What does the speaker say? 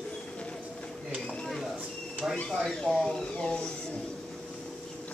Okay, Michaela. Right side ball, hold.